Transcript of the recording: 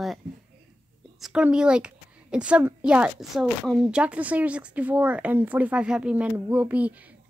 It's gonna be like, in some, yeah, so, Jack the Slayer 64 and 45 Happy Man will be